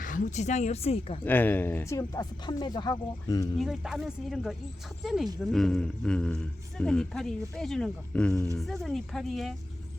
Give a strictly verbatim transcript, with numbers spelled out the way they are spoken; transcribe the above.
아무 지장이 없으니까 예. 지금 따서 판매도 하고 음. 이걸 따면서 이런 거 이 첫째는 이겁니다. 음, 음, 썩은 이파리 이거 빼주는 거. 음. 썩은 이파리에.